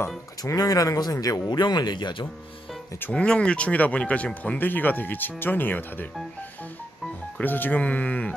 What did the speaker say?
종령이라는 것은 이제 오령을 얘기하죠. 네, 종령 유충이다 보니까 지금 번데기가 되기 직전이에요, 다들. 그래서 지금.